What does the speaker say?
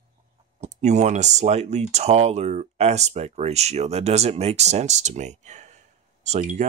You want a slightly taller aspect ratio. That doesn't make sense to me. So you